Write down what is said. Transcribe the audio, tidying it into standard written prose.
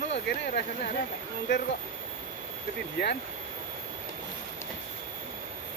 Kene rasanya ada muntir kok ketindihan.